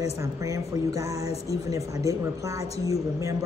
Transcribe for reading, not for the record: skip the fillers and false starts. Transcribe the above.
I'm praying for you guys. Even if I didn't reply to you, remember,